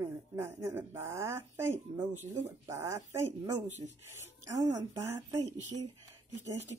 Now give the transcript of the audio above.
By faith, Moses. Look at by faith, Moses. All of them by faith. You see, that's the